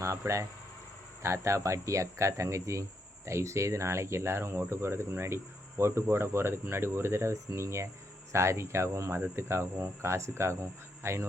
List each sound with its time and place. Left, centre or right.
0.2 s speech: right